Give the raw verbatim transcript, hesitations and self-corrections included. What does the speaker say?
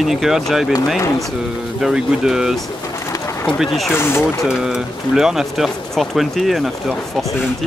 Spinnaker, Jibe and Main. It's a very good uh, competition boat uh, to learn after four twenty and after four seventy.